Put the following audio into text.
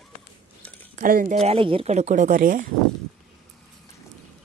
கழுது இந்த வேலை இருக்கணும் கூட குறைய.